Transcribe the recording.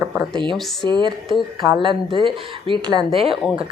கற்பூரத்தையும் சேர்த்து கலந்து வீட்டிலேருந்தே உங்கள்.